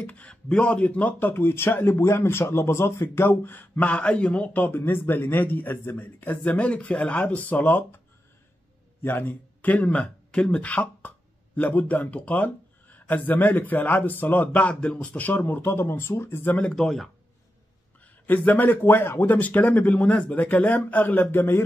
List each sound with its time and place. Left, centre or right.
0.0 s speech: centre
3.8 s a man's voice: centre
9.0 s speech: left
15.4 s speech: left
16.5 s speech: centre
16.8 s speech: centre
18.0 s a man's voice: left